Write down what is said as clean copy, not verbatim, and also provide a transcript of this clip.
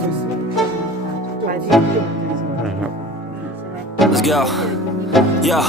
นะครับ Let's go. Yo.